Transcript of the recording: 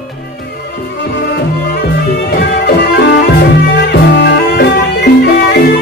(no speech)